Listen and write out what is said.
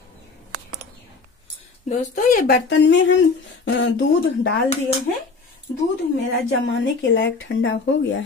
दोस्तों ये बर्तन में हम दूध डाल दिए हैं। दूध मेरा जमाने के लायक ठंडा हो गया।